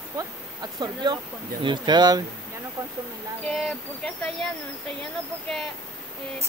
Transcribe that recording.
Pues, absorbió. ¿Y usted, David? Ya no consume el agua. ¿Por qué está lleno? Está lleno porque...